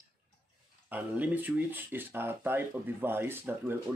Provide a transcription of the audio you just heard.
And limit switch is a type of device that will